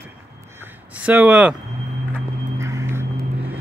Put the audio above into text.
So,